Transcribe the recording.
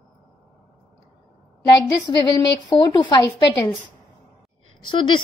Like this we will make 4 to 5 petals. So this